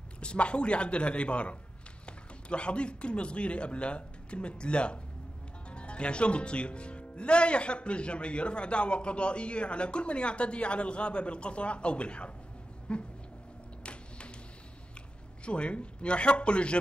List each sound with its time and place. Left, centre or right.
0.2 s a man's voice: left
13.8 s a sound: left
15.4 s speech: left